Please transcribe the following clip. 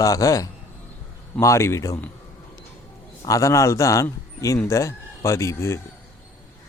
மாறிவிடும். அதனால்தான் இந்த பதிவு.